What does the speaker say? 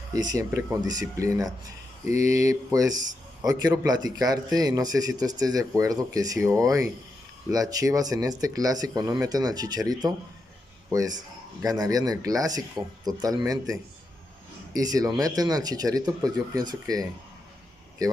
Y siempre con disciplina. Y pues hoy quiero platicarte, y no sé si tú estés de acuerdo, que si hoy las Chivas en este clásico no meten al Chicharito, pues ganarían el clásico totalmente. Y si lo meten al Chicharito, pues yo pienso que